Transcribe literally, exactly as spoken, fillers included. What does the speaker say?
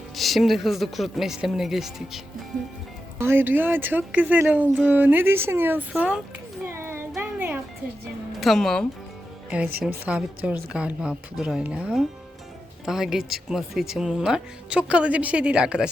Şimdi hızlı kurutma işlemine geçtik. Ay Rüya, çok güzel oldu. Ne düşünüyorsun? Güzel. Ben de yaptıracağım. Tamam. Evet, şimdi sabitliyoruz galiba pudrayla. Daha geç çıkması için bunlar. Çok kalıcı bir şey değil arkadaşlar.